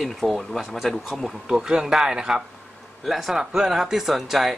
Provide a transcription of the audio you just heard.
Info หรือว่าสามารถจะดูข้อมูลของตัวเครื่องได้นะครับ และสำหรับเพื่อนนะครับที่สนใจ